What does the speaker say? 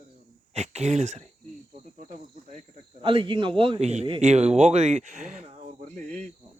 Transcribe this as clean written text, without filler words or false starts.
ಏ, ಕೇಳಿ ಸರಿ. ಅಲ್ಲ, ಈಗ ನಾವು ಹೋಗಿ ಈ ಹೋಗೋದು. ಅವ್ರು ಬರ್ಲಿ.